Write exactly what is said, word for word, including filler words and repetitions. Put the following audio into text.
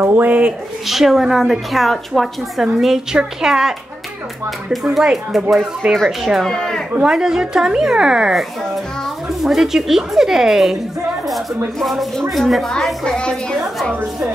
Awake, chilling on the couch, watching some Nature Cat. This is like the boys' favorite show. Why does your tummy hurt? What did you eat today? No.